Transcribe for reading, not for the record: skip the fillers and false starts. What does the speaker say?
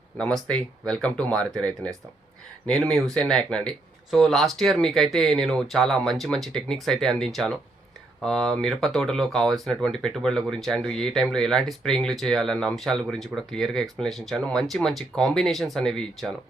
నమస్తే, welcome to Maruti Rythu Nestham. నేను మీ హుసేన్ నాయక్ నండి. So last year మీకైతే నేను చాలా మంచి మంచి టెక్నిక్స్ అయితే అందించాను. మిరప తోటలో కావాల్సినటువంటి పెట్టుబడుల గురించి అండ్ ఏ టైంలో ఎలాంటి స్ప్రేయింగ్లు చేయాలన్న అంశాల గురించి కూడా క్లియర్గా ఎక్స్ప్లెనేషన్ ఇచ్చాను. మంచి మంచి కాంబినేషన్స్ అనేవి ఇచ్చాను.